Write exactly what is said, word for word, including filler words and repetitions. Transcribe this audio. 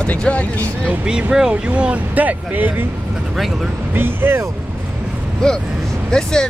The dragon shit. Yo, be real, you on deck, baby. Got the regular. Be ill. Look, they said.